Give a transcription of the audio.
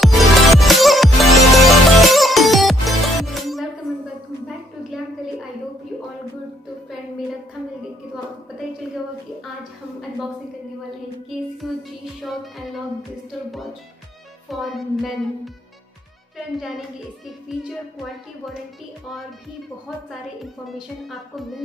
Welcome and welcome back to Glam Kali. I hope you all good. तो friend, मेरा thumbnail देख के तो आपको पता ही चल गया होगा कि आज हम अनबॉक्सिंग करने वाले हैं Casio G-Shock analog digital watch for men. Friend, जानेंगे इसके feature, quality, warranty और भी बहुत सारे इंफॉर्मेशन आपको मिल।